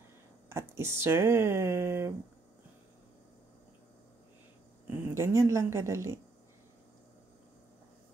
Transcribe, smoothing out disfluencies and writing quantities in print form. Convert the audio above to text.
At iserve. Ganyan lang kadali.